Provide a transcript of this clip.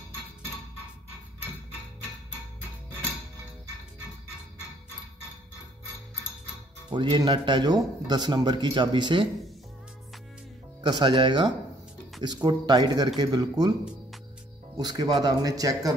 और ये नट है जो 10 नंबर की चाबी से कसा जाएगा। इसको टाइट करके बिल्कुल। उसके बाद आपने चेक कर।